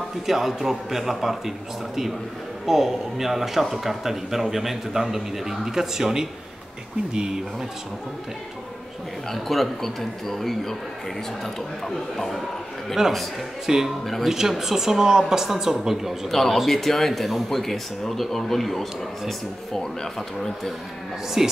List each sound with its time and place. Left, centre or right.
0.3 s a man's voice: centre
2.6 s a man's voice: centre
9.3 s speech: centre
13.0 s a man's voice: centre
16.3 s speech: centre
21.4 s a man's voice: centre